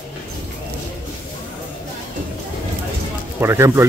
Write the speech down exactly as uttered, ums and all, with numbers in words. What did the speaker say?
Por ejemplo, el